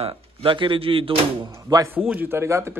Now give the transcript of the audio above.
Daquele do iFood, tá ligado? Tem